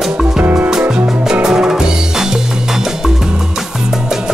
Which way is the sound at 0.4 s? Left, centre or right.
Right.